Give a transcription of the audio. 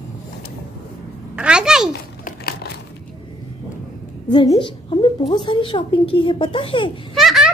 आ गई। जर्निश, हमने बहुत सारी शॉपिंग की है, पता है? हाँ।